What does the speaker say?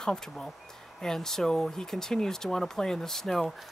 Comfortable. And so he continues to want to play in the snow.